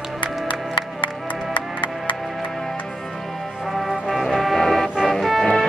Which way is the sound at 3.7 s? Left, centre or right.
Centre.